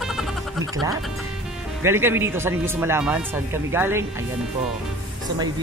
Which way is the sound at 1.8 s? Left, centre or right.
Centre.